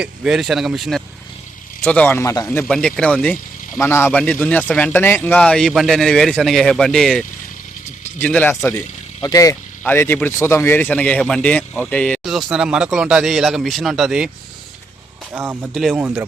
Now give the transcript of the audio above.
వేరుశనగ మిషన్ చూద్దాం అనమాట. అంటే బండి ఇక్కడే ఉంది. మన బండి దున్నేస్తా వెంటనే ఇంకా ఈ బండి అనేది వేరుశనగ వేసే బండి గింజలు వేస్తుంది. ఓకే, అదైతే ఇప్పుడు చూద్దాం వేరుశనగ వేసే బండి. ఓకే, చూస్తున్నారా, మడకలు ఉంటుంది, ఇలాగ మిషన్ ఉంటుంది. మధ్యలో ఏమో ఉంది.